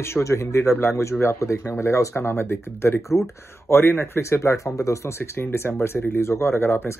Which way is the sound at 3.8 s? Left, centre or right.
Left.